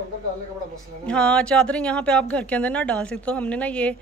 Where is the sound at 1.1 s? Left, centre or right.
Centre.